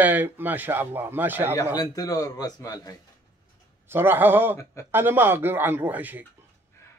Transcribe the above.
ما شاء الله ما شاء الله. حلنت له الرسمة الحين. صراحة أنا ما أقدر عن روحي شيء.